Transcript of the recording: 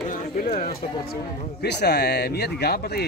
Quella è la nostra porzione. Questa è mia di Gabri.